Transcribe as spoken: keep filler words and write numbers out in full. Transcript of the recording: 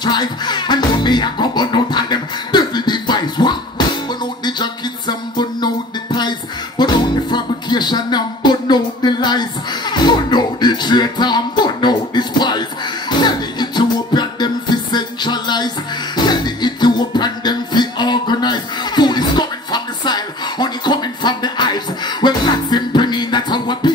Strive. And know me I go burn out all them devil device. What? Burn out the jackets and burn out the ties. Burn out the fabrication and burn out the lies. Burn out the traitor and burn out the spies. Tell the Ethiopian them fi centralize. Tell the Ethiopian them fi organize. Food is coming from the soil, honey coming from the hives. Well, that simply mean that our people.